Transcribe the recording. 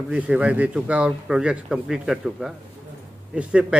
अपनी सेवाएं दे चुका और प्रोजेक्ट्स कंप्लीट कर चुका। इससे।